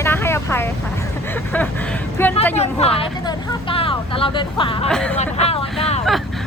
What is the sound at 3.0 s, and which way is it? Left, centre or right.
Vehicle, centre.